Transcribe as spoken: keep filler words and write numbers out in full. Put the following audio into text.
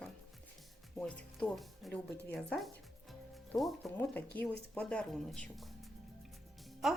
Ось, хто любить в'язати, то тому такий ось подаруночок. А